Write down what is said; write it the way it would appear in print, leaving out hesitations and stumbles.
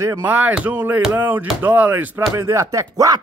Mais um leilão de dólares para vender até 4.